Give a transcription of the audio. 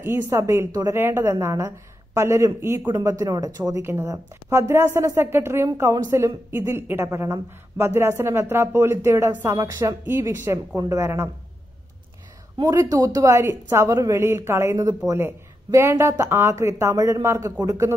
ഈ സഭയിൽ തുടരേണ്ടതെന്നാണ് പലരും ഈ കുടുംബത്തിനോട് ചോദിക്കുന്നത്. ഭദ്രാസന സെക്രട്ടറിയും കൗൺസിലും ഇതിൽ ഇടപെടണം. ഭദ്രാസന മെത്രാപ്പോലിത്തയുടെ സമക്ഷം ഈ വിഷയം കൊണ്ടുവരണം. മുറി തൂത്തുവാരി ചവറ് വെളിയിൽ കളയുന്നത് പോലെ വേണ്ടാത്ത ആക്രി തമിഴന്മാർക്ക് കൊടുക്കുന്നത്.